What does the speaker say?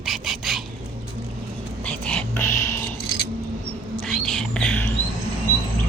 ตาย ตาย ตาย ตายแท้ ตายแท้